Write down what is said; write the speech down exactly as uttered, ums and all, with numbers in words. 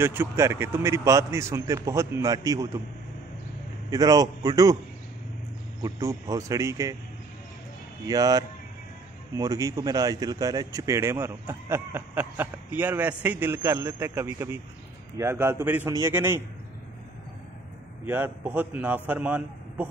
चुप करके, तुम मेरी बात नहीं सुनते, बहुत नाटी हो तुम। इधर आओ गुड्डू, गुड्डू भोसड़ी के। यार मुर्गी को मेरा आज दिल कर रहा है चपेड़े मारो। यार वैसे ही दिल कर लेता है कभी कभी। यार गाल तो मेरी सुनी है कि नहीं? यार बहुत नाफरमान, बहुत।